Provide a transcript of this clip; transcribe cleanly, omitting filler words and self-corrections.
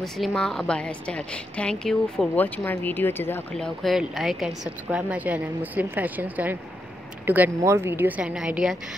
Muslima Abaya style. Thank you for watching my video. Jazakallah khair. Like and subscribe my channel Muslim Fashion Style to get more videos and ideas.